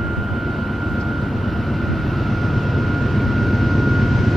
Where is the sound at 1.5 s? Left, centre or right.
Centre.